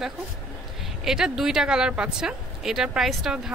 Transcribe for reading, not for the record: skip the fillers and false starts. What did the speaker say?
দেখো, এটা দুইটা কালার পাচ্ছেন। এটার প্রাইসটাও।